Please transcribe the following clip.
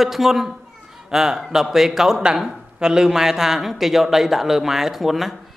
ធ្ងន់ ដល់ពេលកូនដឹង ក៏លឺម៉ែថាគេយកដីដាក់លើម៉ែធ្ងន់ណា។